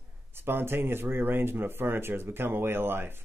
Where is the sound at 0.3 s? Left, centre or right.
Right.